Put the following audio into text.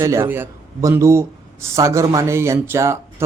करूयात. बंधू सागर माने यांच्या.